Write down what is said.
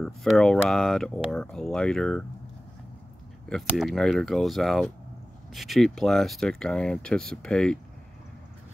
Ferro rod or a lighter if the igniter goes out. It's cheap plastic. I anticipate